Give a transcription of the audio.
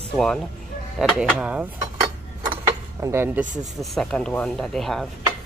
One that they have, and then this is the second one that they have.